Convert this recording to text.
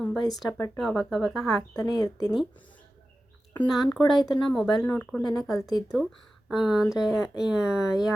ತುಂಬ ಇಷ್ಟಪಟ್ಟು ಅವಾಗವಾಗ ಹಾಕ್ತಾನೆ ಇರ್ತೀನಿ. ನಾನು ಕೂಡ ಇದನ್ನು ಮೊಬೈಲ್ ನೋಡಿಕೊಂಡೇ ಕಲ್ತಿದ್ದು. ಅಂದರೆ.